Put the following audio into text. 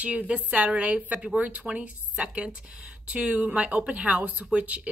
You this Saturday, February 22nd, to my open house, which